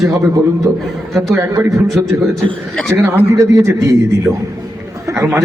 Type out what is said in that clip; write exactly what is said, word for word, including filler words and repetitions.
হবে বলুন তো? তার তো একবারই ফুলশয্যা হয়েছে, সেখানে আংটিটা দিয়েছে, দিয়ে দিল। এখন মাঝে।